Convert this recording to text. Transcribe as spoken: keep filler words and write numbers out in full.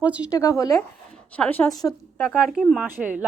পঁচিশ টাকা হলে সাড়ে সাতশো টাকা আর কি মাসে।